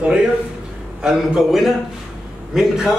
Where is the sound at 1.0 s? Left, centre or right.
Centre.